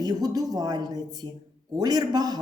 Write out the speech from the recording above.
Годувальниці, колір багатий.